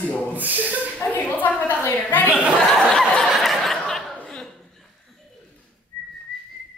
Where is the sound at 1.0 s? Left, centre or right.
Left.